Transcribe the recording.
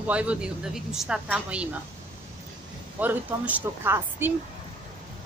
Vojvodinu da vidim šta tamo ima. Fora u tome što kasnim.